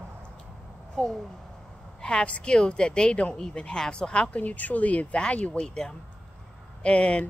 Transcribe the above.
who have skills that they don't even have. So how can you truly evaluate them and